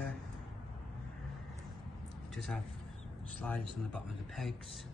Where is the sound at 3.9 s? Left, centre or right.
Centre.